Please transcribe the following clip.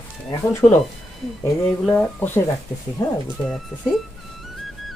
এখন শুনো, এই যে এগুলা কষে রাখতেছি, হ্যাঁ, গুছিয়ে রাখতেছি।